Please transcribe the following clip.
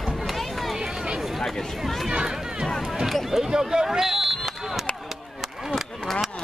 I get you. There you go, go, Red!